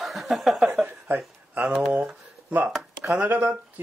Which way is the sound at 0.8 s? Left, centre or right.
Right.